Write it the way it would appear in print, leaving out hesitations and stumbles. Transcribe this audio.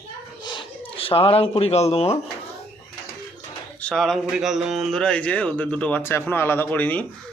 সাহারানপুরি কালদমা, সাহারানপুরি কালদমা বন্ধুরা, এই যে ওদের দুটো বাচ্চা এখনও আলাদা করিনি।